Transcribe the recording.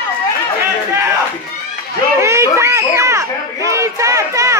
I didn't hear any clapping. Joe, He tapped out. He tapped out.